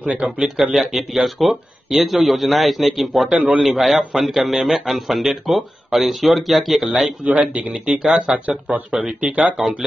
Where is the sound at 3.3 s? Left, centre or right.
Right.